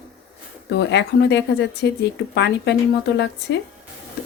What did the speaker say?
তো এখনও দেখা যাচ্ছে যে একটু পানি পানির মতো লাগছে। তো